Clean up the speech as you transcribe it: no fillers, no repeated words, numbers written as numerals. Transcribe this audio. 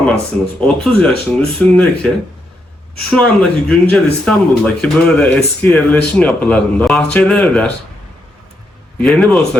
Bulamazsınız. 30 yaşın üstündeki şu andaki güncel İstanbul'daki böyle eski yerleşim yapılarında Bahçelievler, Yeni Bosna.